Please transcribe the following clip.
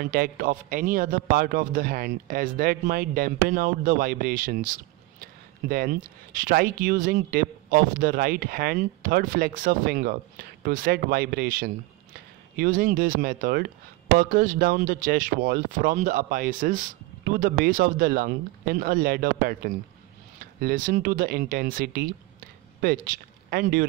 Contact of any other part of the hand, as that might dampen out the vibrations. Then strike using tip of the right hand third flexor finger to set vibration. Using this method, percuss down the chest wall from the apices to the base of the lung in a ladder pattern. Listen to the intensity, pitch and duration.